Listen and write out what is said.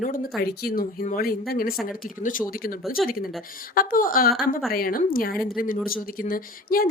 എന്നോടൊന്ന് കഴിക്കുന്നു, മോളെ എന്താ ഇങ്ങനെ സങ്കടത്തിലിരിക്കുന്നു ചോദിക്കുന്നുണ്ടോ എന്ന് ചോദിക്കുന്നുണ്ട്. അപ്പോൾ അമ്മ പറയണം, ഞാൻ എന്തിനാ നിന്നോട് ചോദിക്കുന്നത്, ഞാൻ